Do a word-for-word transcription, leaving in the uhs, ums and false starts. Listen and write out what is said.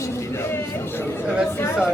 Evet, bir saniye.